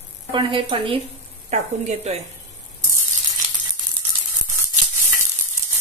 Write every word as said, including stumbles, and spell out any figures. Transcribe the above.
आपण हे पनीर टाकून घेतोय.